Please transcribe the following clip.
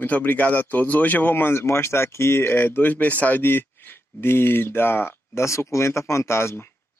Muito obrigado a todos. Hoje eu vou mostrar aqui dois berçários da suculenta fantasma.